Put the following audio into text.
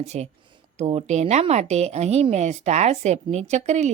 છે. તો તેના માટે અહીં મેં સ્ટાર શેપની ચકરી.